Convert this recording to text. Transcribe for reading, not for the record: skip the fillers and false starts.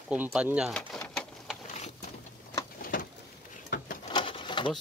Kumpanya. Boss.